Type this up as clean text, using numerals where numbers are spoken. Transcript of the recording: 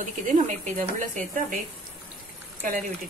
கொதிக்குது. நம்ம இப்போ இதை உள்ள சேர்த்து அப்படியே கிளறி விட்டுட்டு.